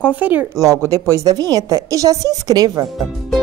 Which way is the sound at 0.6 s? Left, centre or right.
Right.